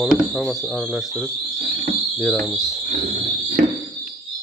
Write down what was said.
Olib hammasini aralashtirib beramiz.